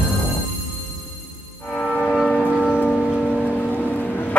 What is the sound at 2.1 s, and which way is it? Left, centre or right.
Church bell, centre.